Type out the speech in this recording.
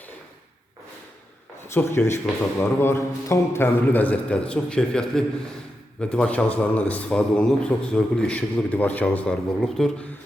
Çox geniş bir otaqları var. Tam təmirli vəziyyətdədir. Çox keyfiyyətli və divar kağızlarından da istifadə olunub. Çox zövqlü, işıqlı bir divar kağızları vurulubdur.